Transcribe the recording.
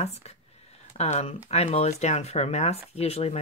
I'm always down for a mask. Usually my